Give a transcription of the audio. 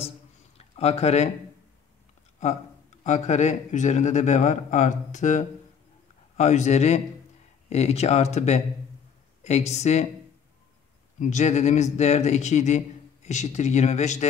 A kare, A kare üzerinde de B var. Artı A üzeri 2 artı B eksi C dediğimiz değer de 2 idi. Eşittir 25.